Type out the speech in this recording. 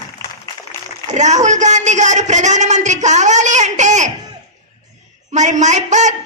రాహుల్ గాంధీ గారు ప్రధానమంత్రి కావాలి అంటే మరి మహబూబాబాద్.